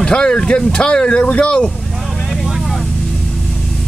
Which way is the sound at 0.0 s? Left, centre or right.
Left.